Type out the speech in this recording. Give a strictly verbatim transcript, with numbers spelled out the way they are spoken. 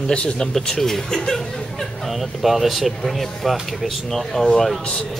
This is number two. And at the bar they said bring it back if it's not alright.